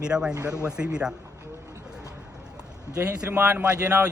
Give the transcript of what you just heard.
मीरा भाईंदर, वसई विरार. जय हिंद श्रीमान. माझे नाव.